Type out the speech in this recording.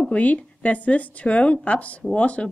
Great that this thrown up was a.